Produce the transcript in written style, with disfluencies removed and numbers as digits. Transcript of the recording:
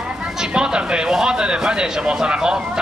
一包10块，我好得来，歹势上无30块。